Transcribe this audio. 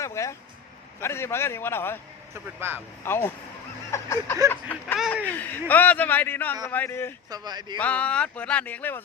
บ่ไง อันนี้สิมากันนี่ว่าหน่อย จะเป็นบ้าบ่ เอา เออ สบายดีน้อง สบายดี สบายดี ป๊าด เปิดร้านเองเลยบ่